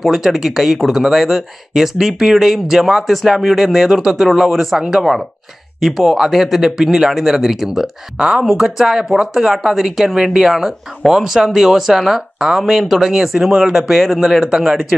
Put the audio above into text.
പൊളിച്ചടുക്കി കൈ കൊടുക്കുന്നത്. അതായത് SDPയുടെയും ജമാഅത്ത് ഇസ്ലാമിയുടെയും നേതൃത്വത്തിലുള്ള ഒരു സംഘമാണ് ഇപ്പോൾ അദ്ദേഹത്തിന്റെ പിന്നിൽ അണിനിരന്നിരിക്കുന്നത്. ആ മുഖച്ഛായ പുറത്ത് കാട്ടാതിരിക്കാൻ വേണ്ടിയാണ് ഓം ശാന്തി ഓശാന, ആമേൻ തുടങ്ങിയ സിനിമകളുടെ പേര് ഇന്നലെ എടുത്തങ്ങ്.